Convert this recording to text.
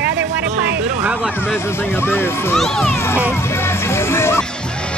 Other water parks? They don't have like a measuring thing up there, so. Okay.